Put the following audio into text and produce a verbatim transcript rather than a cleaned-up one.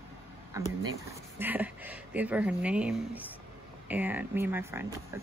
I'm gonna name her. These were her names, and me and my friend.